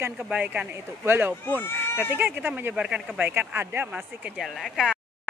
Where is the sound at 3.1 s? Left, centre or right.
Right.